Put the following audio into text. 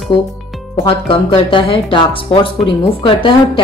को बहुत कम करता है, डार्क स्पॉट्स को रिमूव करता है और।